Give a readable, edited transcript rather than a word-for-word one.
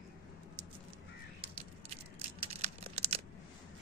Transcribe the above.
(no speech)